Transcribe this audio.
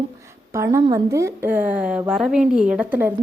பணம் வந்து வரவேண்டிய இடத்துல இருந்து.